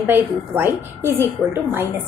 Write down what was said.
By root y is equal to minus.